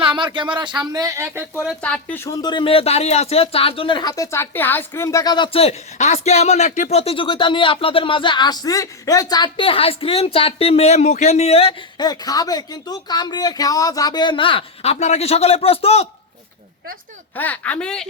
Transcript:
আমার ক্যামেরার সামনে এক এক করে চারটি সুন্দরী মেয়ে দাঁড়িয়ে আছে, চারজনের হাতে চারটি আইসক্রিম দেখা যাচ্ছে। আজকে এমন একটি প্রতিযোগিতা নিয়ে আপনাদের মাঝে আসছি। এই চারটি আইসক্রিম চারটি মেয়ে মুখে নিয়ে খাবে, কিন্তু কামড়িয়ে খাওয়া যাবে না। আপনারা কি সকলে প্রস্তুত? প্রস্তুত। হ্যাঁ, আমি।